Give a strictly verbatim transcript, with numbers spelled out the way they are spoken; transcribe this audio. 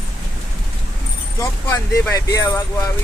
ચોપન દી ભાઈ, બે વાગવા આવી.